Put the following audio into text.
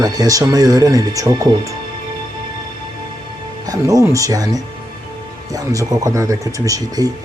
Yaşamayı öğreneli çok oldu. Hem ne olmuş yani? Yalnızlık o kadar da kötü bir şey değil.